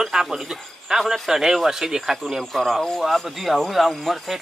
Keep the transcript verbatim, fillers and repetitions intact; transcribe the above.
આ પડ્યું જો. આ હુના તને એવું હશે દેખાતું ને એમ કરો. આવું આ બધી આવું આ ઉંમર થઈ.